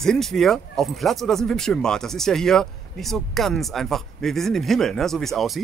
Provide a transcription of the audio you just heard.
Sind wir auf dem Platz oder sind wir im Schwimmbad? Das ist ja hier nicht so ganz einfach. Wir sind im Himmel, ne? So wie es aussieht.